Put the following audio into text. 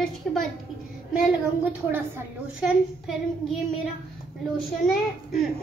इसके बाद मैं लगाऊंगा थोड़ा सा लोशन। फिर ये मेरा लोशन है।